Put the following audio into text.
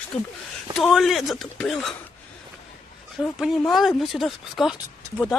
Щоб туалет затопило. Щоб ви розуміли, ми сюди спускалися, тут вода.